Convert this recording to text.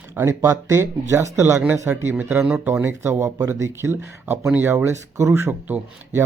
आणि पाते जास्त लागण्यासाठी मित्रांनो टॉनिकचा वापर देखील आपण यावेळेस करू शकतो. या.